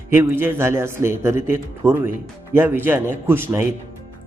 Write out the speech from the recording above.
हे विजय झाले असले तरी ते थोरवे या विजयाने खुश नाहीत.